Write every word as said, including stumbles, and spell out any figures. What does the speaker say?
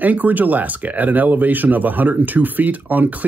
Anchorage, Alaska, at an elevation of one hundred two feet on clear.